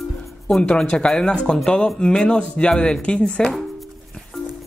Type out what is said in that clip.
Un tronchacadenas con todo menos llave del 15.